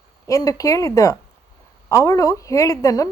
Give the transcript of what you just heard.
ಎಂದು ಕೇಳಿದ. ಅವಳು ಹೇಳಿದ್ದನ್ನು.